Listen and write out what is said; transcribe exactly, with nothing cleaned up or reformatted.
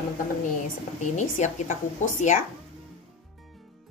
Teman-teman nih, seperti ini siap kita kukus ya.